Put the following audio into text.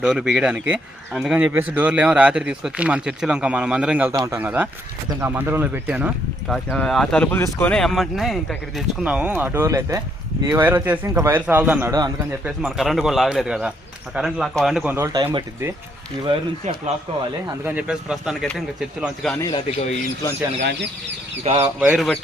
డోర్లు బిగడానికి. అందుకని చెప్పేసి డోర్లు ఏమో రాత్రి తీసుకొచ్చి మన చర్చిలో ఇంకా మన మందిరం వెళ్తూ ఉంటాం కదా, అయితే ఇంకా ఆ మందిరంలో పెట్టాను. ఆ తలుపులు తీసుకొని ఎమ్మంటనే ఇంకా ఇక్కడ తెచ్చుకున్నాము ఆ డోర్లు అయితే. ఈ వైర్ వచ్చేసి ఇంకా వైర్ చాలదన్నాడు, అందుకని చెప్పేసి మన కరెంట్ కూడా లాగలేదు కదా. ఆ కరెంట్ లాక్కోవాలంటే కొన్ని రోజులు టైం పట్టిద్ది. ఈ వైర్ నుంచి అట్లా లాక్కోవాలి. అందుకని చెప్పేసి ప్రస్తుతానికైతే ఇంకా చర్చిలోంచి కానీ లేకపోతే ఇంట్లోంచి అని కానీ ఇంకా వైర్ బట్టి.